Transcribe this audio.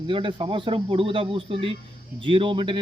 ఎందుకంటే సంవత్సరం పొడుగుతా పూస్తుంది, జీరో మెయింటెనెన్స్.